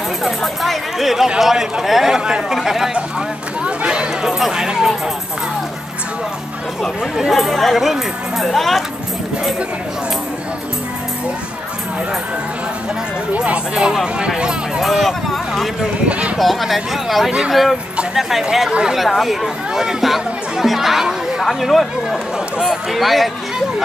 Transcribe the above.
นี่ร่องรอยแพ้ อย่าเพิ่งดิ ทีมหนึ่งทีมสองอันไหนทีมเรา ทีมหนึ่ง แต่ถ้าใครแพ้ดู ทีมสาม ทีมสามทีมสาม สามอยู่นู่น เก็บไว้ให้ทีม